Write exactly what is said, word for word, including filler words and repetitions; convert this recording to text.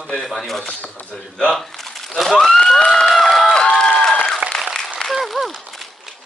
네, 많이 와주셔서 감사드립니다. 감사합니다.